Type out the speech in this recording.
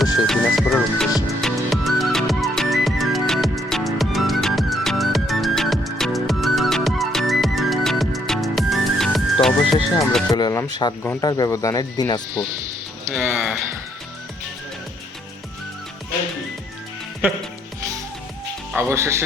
সেই দিনাজপুরের উদ্দেশ্যে। তো অবশেষে আমরা চলে এলাম 7 ঘন্টার ব্যবধানে দিনাজপুর। অবশেষে।